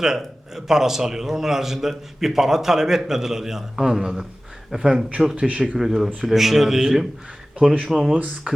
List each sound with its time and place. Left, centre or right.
0.5 s a man's voice: centre
5.5 s speech: right
5.7 s a man's voice: centre
8.0 s speech: right